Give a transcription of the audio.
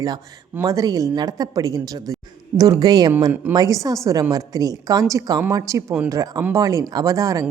விழா மதுரையில் நடத்தப்படுகின்றது. துர்க்கை அம்மன், மகிஷாசுரமர்த்தினி, காஞ்சி காமாட்சி போன்ற அம்பாளின் அவதாரங்கள்.